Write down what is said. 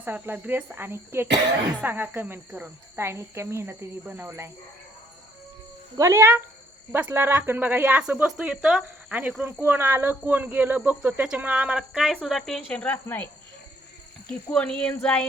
कसा वाटला ड्रेस आणि केक नक्की सांगा कमेंट करून. ताईने इतक्या मेहनतीने बनवलाय. गोल्या बसला राखण बघा, हे असं बसतो इथं आणि इकडून कोण आलं कोण गेलं बघतो. त्याच्यामुळे आम्हाला काय सुद्धा टेन्शन राहत नाही की कोण येईन जाईन.